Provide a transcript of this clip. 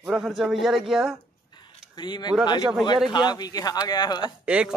पूरा खर्चा भैया ने किया ना? फ्री में पूरा खर्चा भैया ने किया, पी के आ गया बस। एक।